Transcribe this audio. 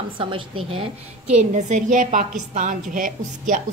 हम समझते हैं कि नज़रिया पाकिस्तान जो है उसका।